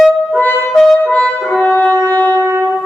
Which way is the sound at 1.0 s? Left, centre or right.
Centre.